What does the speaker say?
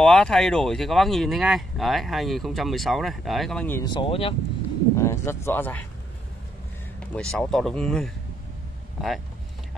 Có thay đổi thì các bác nhìn thấy ngay. Đấy, 2016 này. Đấy, các bác nhìn số nhá. Đấy, rất rõ ràng. 16 to đúng. Đấy.